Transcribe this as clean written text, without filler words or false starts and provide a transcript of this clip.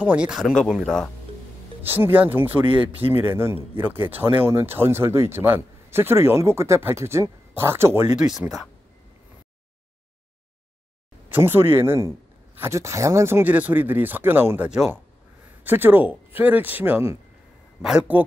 차원이 다른가 봅니다. 신비한 종소리의 비밀에는 이렇게 전해오는 전설도 있지만 실제로 연구 끝에 밝혀진 과학적 원리도 있습니다. 종소리에는 아주 다양한 성질의 소리들이 섞여 나온다죠. 실제로 쇠를 치면 맑고